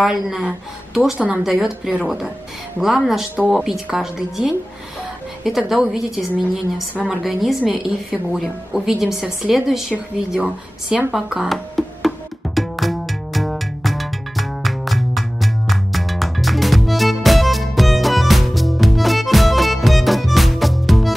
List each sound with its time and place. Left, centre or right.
0.0 s a woman's voice: centre
1.4 s a woman's voice: centre
12.5 s music: centre